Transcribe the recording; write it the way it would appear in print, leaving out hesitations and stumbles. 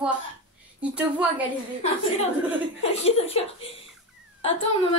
Il te voit galérer. Ok, d'accord. Attends, on en a.